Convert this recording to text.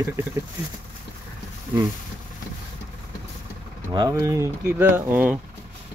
Wow, kita oh.